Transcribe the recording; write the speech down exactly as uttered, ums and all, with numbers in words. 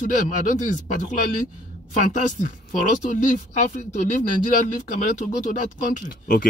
To them, I don't think it's particularly fantastic for us to leave Africa, to leave Nigeria, leave Cameroon, to go to that country. Okay.